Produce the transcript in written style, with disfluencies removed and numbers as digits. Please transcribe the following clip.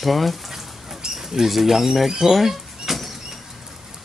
Magpie. Here's a young magpie.